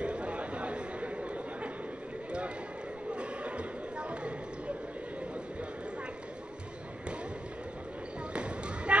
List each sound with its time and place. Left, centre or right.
0.0 s chatter: right
3.2 s a sound: right
8.3 s basketball bounce: right